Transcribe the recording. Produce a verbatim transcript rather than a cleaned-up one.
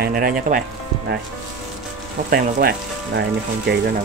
Hàng này ra nha các bạn. Đây, bóc tem luôn các bạn. Đây, mình không chì ra nè.